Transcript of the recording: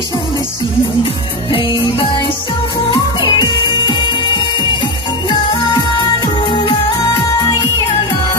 上的心，陪伴小扶贫。那鲁啊呀。